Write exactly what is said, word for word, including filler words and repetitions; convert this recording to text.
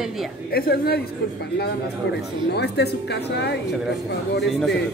Del día. Esa es una disculpa, nada más por eso, ¿no? Esta es su casa y por favor, Sí, no se este...